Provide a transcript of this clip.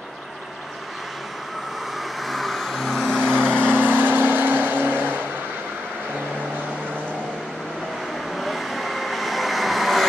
(no speech)